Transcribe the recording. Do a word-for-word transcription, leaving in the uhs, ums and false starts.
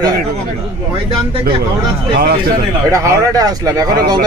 ময়দান থেকে হাওড়া স্টেশন। এটা হাওড়াটা আসলাম, এখনো গঙ্গা।